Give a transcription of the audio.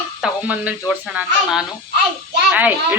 ತಗೊಂಬಂದ್ಮೇಲೆ ಜೋಡ್ಸೋಣ ಅಂತ ನಾನು. ಆಯ್.